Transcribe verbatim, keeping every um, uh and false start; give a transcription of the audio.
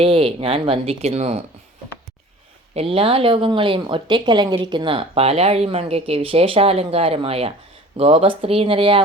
ഞാൻ വന്ദിക്കുന്നു. എല്ലാ ലോകങ്ങളെയും ഒറ്റയ്ക്കലങ്കരിക്കുന്ന പാലാഴി മങ്കയ്ക്ക് വിശേഷാലങ്കാരമായ ഗോപസ്ത്രീനിരയാ.